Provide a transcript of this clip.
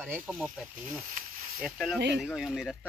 Parece como pepino. Esto es lo que digo yo, mira, esta.